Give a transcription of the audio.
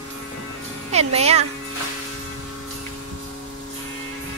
เห็นไหมอ่ะ